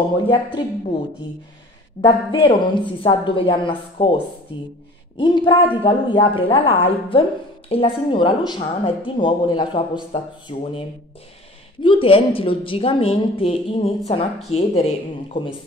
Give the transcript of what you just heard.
Gli attributi davvero non si sa dove li ha nascosti. In pratica lui apre la live e la signora Luciana è di nuovo nella sua postazione. Gli utenti logicamente iniziano a chiedere come